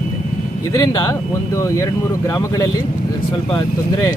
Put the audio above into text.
ಇದರಿಂದ ಒಂದು 2-3 ಗ್ರಾಮಗಳಲ್ಲಿ ಸ್ವಲ್ಪ ತೊಂದರೆ.